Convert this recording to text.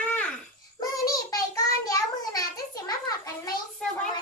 มื้อนี้ไปก่อน เดี๋ยวมื้อหน้าจั่งสิมาพ้อกันใหม่ สวัส